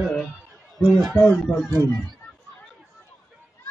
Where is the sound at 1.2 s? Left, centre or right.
Centre.